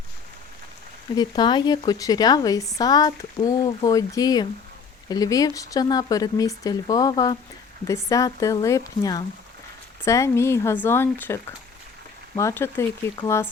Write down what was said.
Вітає кучерявий сад у воді. Львівщина, передмістя Львова, 10 липня. Це мій газончик. Бачите, який класний.